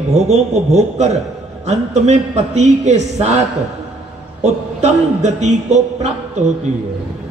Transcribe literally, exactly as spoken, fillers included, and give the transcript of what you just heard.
भोगों को भोग कर अंत में पति के साथ उत्तम गति को प्राप्त होती है।